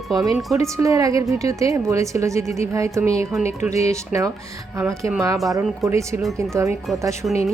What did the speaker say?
Comment করেছিল এর আগের ভিডিওতে, বলেছিল যে দিদি ভাই তুমি এখন একটু রেস্ট নাও। আমাকে মা বারণ করেছিল, কিন্তু আমি কথা শুনিনি।